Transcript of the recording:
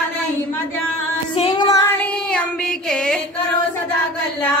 नहीं मध्यान। सिंहवाणी अंबिके करो सदा कल्याण।